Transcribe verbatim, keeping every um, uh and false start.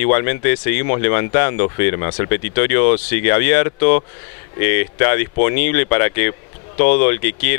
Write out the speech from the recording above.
Igualmente seguimos levantando firmas, el petitorio sigue abierto, eh, está disponible para que todo el que quiera.